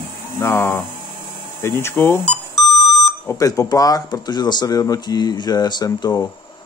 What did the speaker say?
Na jedničku. Opět poplach, protože zase vyhodnotí, že jsem to.